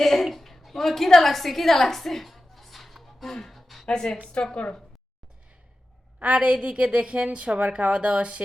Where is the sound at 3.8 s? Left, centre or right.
Centre.